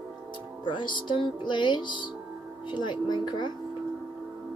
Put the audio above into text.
Preston Plays, if you like Minecraft.